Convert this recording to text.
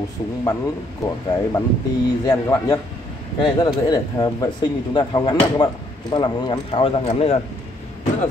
Súng bắn của cái bắn Tizen các bạn nhé. Cái này rất là dễ để vệ sinh thì chúng ta tháo ngắn ra các bạn. Chúng ta làm ngắn, tháo ra ngắn này ra. Rất là.